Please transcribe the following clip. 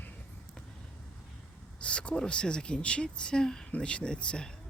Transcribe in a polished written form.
Скоро все закінчиться, почнеться.